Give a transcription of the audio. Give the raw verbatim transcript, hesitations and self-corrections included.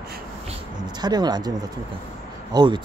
촬영을 앉으면서 좀 이따. 어우, 이거.